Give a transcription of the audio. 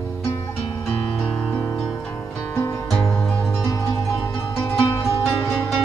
(no speech)